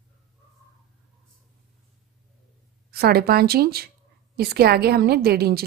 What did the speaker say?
5.5 inch, इसके आगे हमने 1.5 इंच।